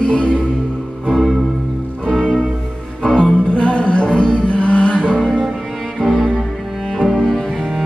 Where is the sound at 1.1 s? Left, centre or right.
Centre.